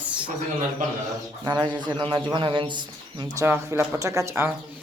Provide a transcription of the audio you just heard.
Tylko jest jedno naćbane na razie. Na razie jest jedno nadziwane, więc trzeba chwilę poczekać, a